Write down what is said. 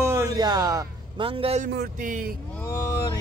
Morya, Mangalmurti.